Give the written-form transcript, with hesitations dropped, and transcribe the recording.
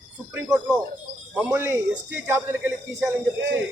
సుప్రీంకోర్టులో మమ్మల్ని ఎస్టీ జాబితాలకు వెళ్ళి తీసేయాలని చెప్పేసి.